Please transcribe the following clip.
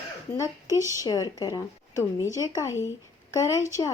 नक्कीच शेअर करा. तुम्ही जे काही करायचे.